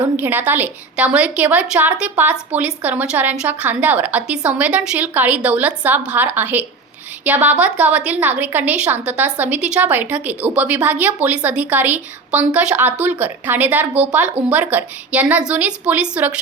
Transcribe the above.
घेण्यात आले. त्यामुळे केवळ 4 ते 5 पोलीस कर्मचाऱ्यांच्या खांद्यावर अतिसंवेदनशील काळी दौलतचा भार आहे. याबाबत गावातील नागरिकांनी शांतता समितीच्या बैठकीत उपविभागीय पोलीस अधिकारी पंकज आतुलकर, ठाणेदार गोपाल उंबरकर यांना जुनीच पोलीस सुरक्षा.